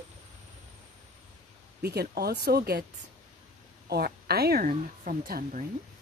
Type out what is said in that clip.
We can also get our iron from tamarind.